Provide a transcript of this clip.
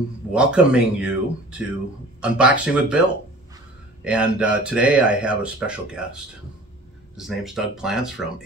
Welcoming you to Unboxing with Bill. And today I have a special guest. His name's Doug Plantz from